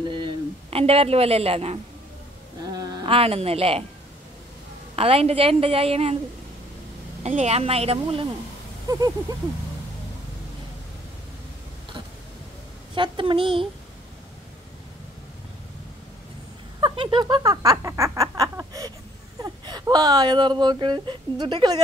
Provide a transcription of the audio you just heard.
എന്റെ വിരൽ പോലെയല്ല ആണെന്നല്ലേ? അതതിന്റെ എന്റെ ചായയാണ് അല്ലേ? അമ്മായിയുടെ മൂലാണ്. ശത്തുമണി വായ തുറന്ന് നോക്കണ്. ദുട്ടക്കള്.